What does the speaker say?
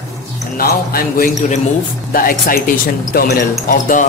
And now I'm going to remove the excitation terminal of the